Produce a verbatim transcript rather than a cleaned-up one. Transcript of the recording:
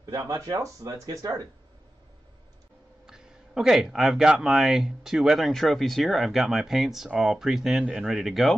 Without much else, let's get started. Okay, I've got my two weathering trophies here. I've got my paints all pre-thinned and ready to go.